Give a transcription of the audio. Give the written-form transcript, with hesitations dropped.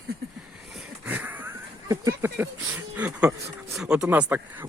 От у нас так.